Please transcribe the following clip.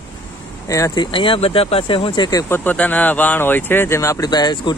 અહીંયાથી અહીંયા બધા પાસે શું છે કે પોતપોતાના વાહન હોય છે, જેમ આપણી પાસે સ્કૂટર.